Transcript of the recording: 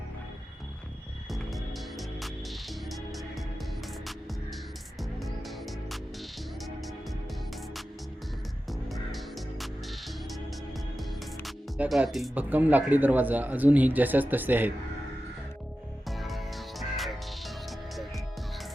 त्या काळातील भक्कम लाकडी दरवाजा अजूनही जशास तसे आहेत.